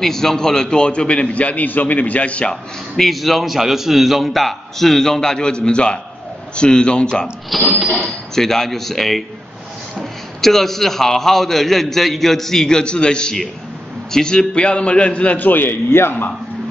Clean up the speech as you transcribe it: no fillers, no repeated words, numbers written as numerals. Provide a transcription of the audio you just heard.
逆时钟扣的多，就变得比较逆时钟变得比较小，逆时钟小就顺时钟大，顺时钟大就会怎么转？顺时钟转，所以答案就是 A。这个是好好的认真一个字一个字的写，其实不要那么认真的做也一样嘛。